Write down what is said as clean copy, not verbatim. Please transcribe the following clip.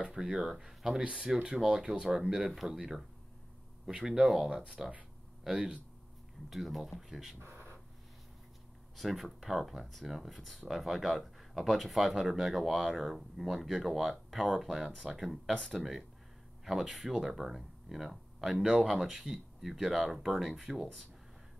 Per year, how many CO2 molecules are emitted per liter? Which we know all that stuff. And you just do the multiplication. Same for power plants, you know. If I got a bunch of 500 megawatt or 1 gigawatt power plants, I can estimate how much fuel they're burning, you know. I know how much heat you get out of burning fuels.